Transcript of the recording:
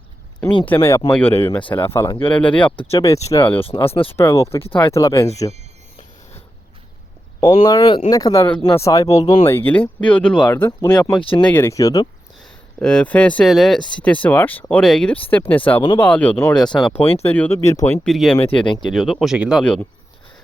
Mintleme yapma görevi mesela falan. Görevleri yaptıkça badge'ler alıyorsun. Aslında Superwalk'taki title'a benziyor. Onları ne kadarına sahip olduğunla ilgili bir ödül vardı. Bunu yapmak için ne gerekiyordu? FSL sitesi var. Oraya gidip STEPN hesabını bağlıyordun. Oraya sana point veriyordu. Bir point 1 GMT'ye denk geliyordu. O şekilde alıyordun.